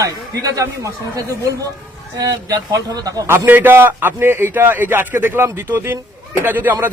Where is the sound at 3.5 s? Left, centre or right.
Right.